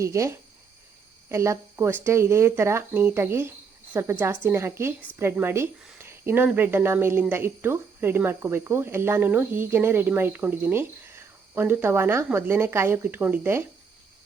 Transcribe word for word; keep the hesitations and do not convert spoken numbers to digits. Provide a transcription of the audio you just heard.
ಹೀಗೆ ಎಲ್ಲಕ್ಕೂ ಅಷ್ಟೇ ಇದೇ ಥರ ನೀಟಾಗಿ ಸ್ವಲ್ಪ ಜಾಸ್ತಿನೇ ಹಾಕಿ ಸ್ಪ್ರೆಡ್ ಮಾಡಿ ಇನ್ನೊಂದು ಬ್ರೆಡ್ಡನ್ನು ಮೇಲಿಂದ ಇಟ್ಟು ರೆಡಿ ಮಾಡ್ಕೋಬೇಕು. ಎಲ್ಲನೂ ಹೀಗೇ ರೆಡಿ ಮಾಡಿ ಇಟ್ಕೊಂಡಿದ್ದೀನಿ. ಒಂದು ತವಾನ ಮೊದಲೇ ಕಾಯೋಕೆ ಇಟ್ಕೊಂಡಿದ್ದೆ.